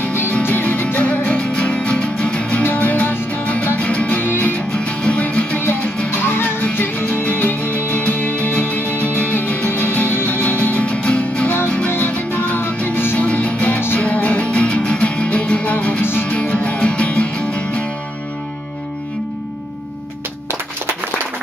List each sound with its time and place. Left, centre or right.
0.1 s music: left; by 2.6 s centre
2.6 s music: left
4.2 s music: left
4.5 s music: left
6.0 s music: left
11.9 s music: left
13.2 s music: left
13.7 s music: left
14.0 s music: left
16.0 s music: left
16.3 s music: left